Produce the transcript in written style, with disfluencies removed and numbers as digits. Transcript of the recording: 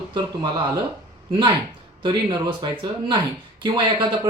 उत्तर तुम्हाला आलं नाही तरी नर्वस व्हायचं नाही. किंवा एखादा.